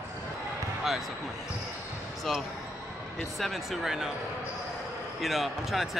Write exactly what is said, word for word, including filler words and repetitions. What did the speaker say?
All right, so come on. So it's seven two right now. You know, I'm trying to test.